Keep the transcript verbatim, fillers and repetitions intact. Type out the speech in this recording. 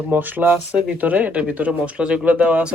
মশলা আছে ভিতরে, এটার ভিতরে মশলা যেগুলো দেওয়া আছে।